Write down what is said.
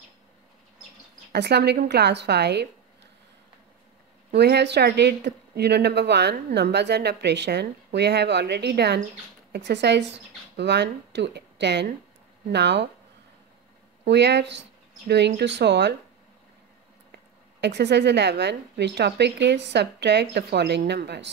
Assalamu alaikum class 5. We have started unit number 1, numbers and operation. We have already done exercise 1 to 10. Now we are doing to solve exercise 11, which topic is subtract the following numbers.